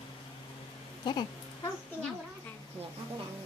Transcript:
Chết rồi. Không, cái nhau của nó. À, nhiều quá.